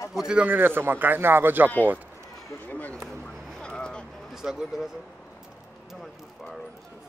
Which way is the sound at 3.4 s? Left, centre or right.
Centre.